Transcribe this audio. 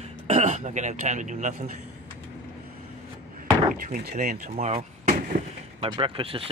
Not gonna have time to do nothing between today and tomorrow. My breakfast is